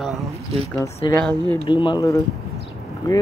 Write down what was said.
I'm just gonna sit out here, do my little grill.